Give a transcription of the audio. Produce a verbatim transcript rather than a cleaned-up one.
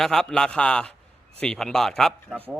นะครับ ราคา สี่พัน บาทครับ ครับผม